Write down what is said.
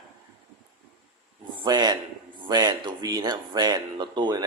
Van van ตัว V นะ van รถตู้เลยนะ